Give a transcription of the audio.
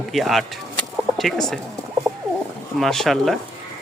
কি 8, ঠিক আছে, মাশাআল্লাহ।